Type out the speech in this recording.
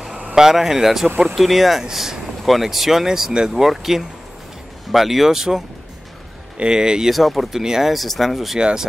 Para generarse oportunidades, conexiones, networking valioso, y esas oportunidades están asociadas.